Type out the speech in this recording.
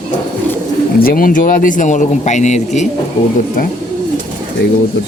যেমন জোড়া দিয়েছিলাম ওরকম পাইনি আর কি কবুতরটা। এই কবুতর।